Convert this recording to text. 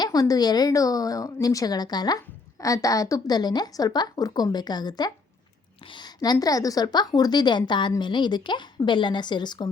ಒಂದು 2 ನಿಮಿಷಗಳ ಕಾಲ ತುಪ್ಪದಲ್ಲೇ ಸ್ವಲ್ಪ ಹುರ್ಕೊಬೇಕಾಗುತ್ತೆ. ನಂತರ ಅದು ಸ್ವಲ್ಪ ಹುರಿದಿದೆ ಅಂತ ಆದಮೇಲೆ ಇದಕ್ಕೆ ಬೆಲ್ಲನ.